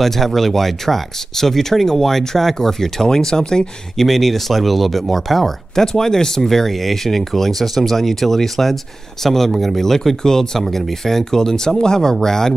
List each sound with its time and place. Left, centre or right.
0.0 s speech: centre
4.0 s speech: centre
5.9 s speech: centre